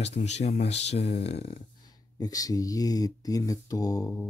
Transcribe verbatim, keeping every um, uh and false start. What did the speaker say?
Στην ουσία μας ε, εξηγεί τι είναι το.